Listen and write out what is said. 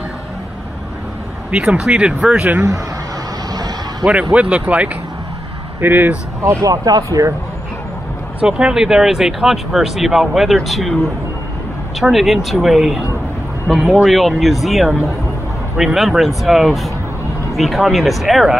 The completed version, what it would look like, it is all blocked off here. So apparently there is a controversy about whether to turn it into a memorial museum remembrance of the communist era.